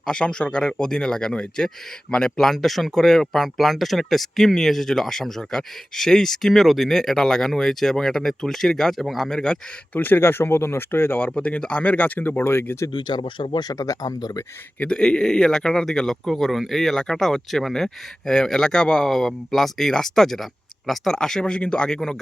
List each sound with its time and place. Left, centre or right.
0.1 s speech: centre
9.9 s speech: left
11.3 s speech: centre
12.9 s speech: left
14.8 s speech: centre